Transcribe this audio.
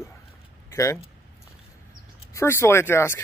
Okay. First of all, you have to ask,